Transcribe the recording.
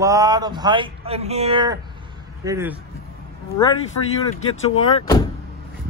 Lot of height in here. It is ready for you to get to work.